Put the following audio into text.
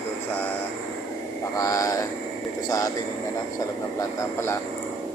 Doon sa baka dito sa ating ano, sa loob ng planta pala.